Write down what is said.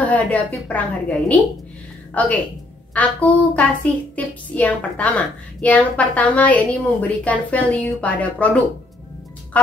Menghadapi perang harga ini? Oke, aku kasih tips yang pertama. Yang pertama yakni memberikan value pada produk.